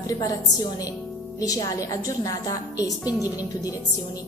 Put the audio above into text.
Preparazione liceale aggiornata e spendibile in più direzioni.